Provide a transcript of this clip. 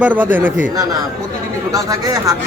বাদে নাকি? না না, প্রতিদিনই খোলা থাকে হাট।